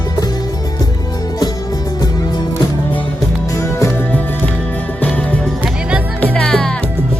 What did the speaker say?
난리 났습니다.